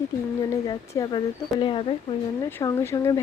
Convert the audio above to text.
তিনজনে যাচ্ছি আপাতত, চলে যাবে ওই জন্য সঙ্গে সঙ্গে।